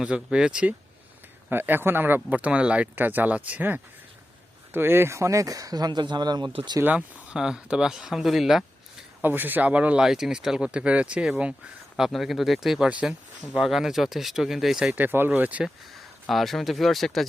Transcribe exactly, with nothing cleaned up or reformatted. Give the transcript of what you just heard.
সংযোগ পেয়েছি। এখন আমরা বর্তমানে লাইটটা জ্বালাচ্ছি। হ্যাঁ, তো এ অনেক ঝঞ্ঝাট ঝামেলার মধ্যে ছিলাম, তবে আলহামদুলিল্লাহ অবশেষে আবারও লাইট ইনস্টল করতে পেরেছি। এবং আপনারা কিন্তু দেখতেই পারছেন বাগানে যথেষ্ট কিন্তু এই সাইডটায় ফল রয়েছে। আর সমিত ভিউয়ার্স, একটা।